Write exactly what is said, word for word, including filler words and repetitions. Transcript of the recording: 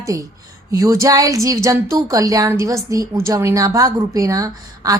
યોજાયેલ જીવજંતુ કલ્યાણ દિવસની ઉજવણીના ભાગરૂપેના આ.